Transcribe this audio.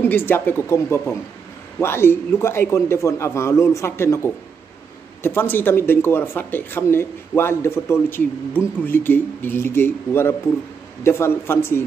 Mu gis jàppe ko comme boppam. Wally lu ko Akon defoon avant loolu fàtte na ko, te fans yi tamit dañ ko war a fàtte, xam ne Wally dafa toll ci buntu liggéey di liggéey war a pour defal fans yi.